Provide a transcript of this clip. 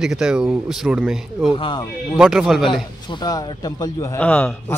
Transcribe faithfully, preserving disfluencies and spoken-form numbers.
दिखता है वो उस रोड में, वो हाँ, वो वाटरफॉल वाले। छोटा टेम्पल जो है। हाँ।